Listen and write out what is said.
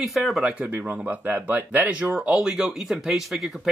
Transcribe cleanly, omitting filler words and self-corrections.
Fair, but I could be wrong about that. But that is your All Ego Ethan Page figure